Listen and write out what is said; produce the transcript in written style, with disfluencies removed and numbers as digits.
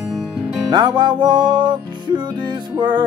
Now I walk through this world.